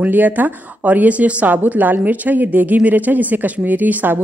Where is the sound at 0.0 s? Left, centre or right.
Right.